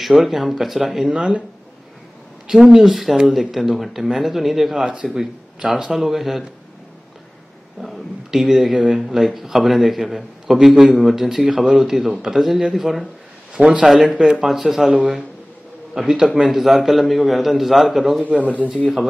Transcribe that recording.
Sure कि हम कचरा इन ना लें। क्यों न्यूज़ चैनल देखते हैं 2 घंटे? मैंने तो नहीं देखा, आज से कोई 4 साल हो गए शायद टीवी देखे हुए, लाइक खबरें देखे हुए। कभी कोई इमरजेंसी की खबर होती है तो पता चल जाती फ़ौरन। फ़ोन साइलेंट पे 5-6 साल हो गए। अभी तक मैं इंतज़ार, कल अम्मी को कह रहा था, इंतज़ार कर रहा हूँ कि कोई इमरजेंसी की खबर।